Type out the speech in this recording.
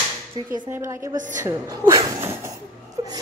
Three kids, and they be like, it was two.